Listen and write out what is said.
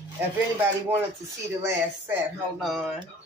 If anybody wanted to see the last set, hold on.